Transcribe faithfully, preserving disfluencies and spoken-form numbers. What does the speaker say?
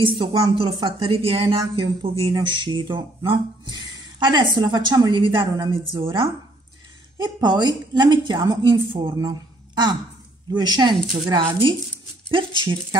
Visto quanto l'ho fatta ripiena, che un pochino è uscito, no? Adesso la facciamo lievitare una mezz'ora e poi la mettiamo in forno a duecento gradi per circa.